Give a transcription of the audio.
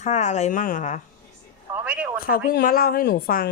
ค่าอะไรมั่งอะคะ อ๋อไม่ได้โอน เขาเพิ่งมาเล่าให้หนูฟัง